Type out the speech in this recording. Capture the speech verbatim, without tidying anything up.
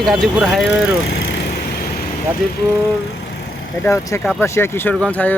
Gazipur highway road, Gazipur. এটা হচ্ছে Kapasia Kishoreganj highway.